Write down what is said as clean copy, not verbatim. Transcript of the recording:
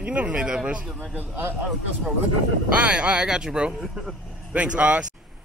You never made that verse. All right, I got you, bro. Thanks, Oz.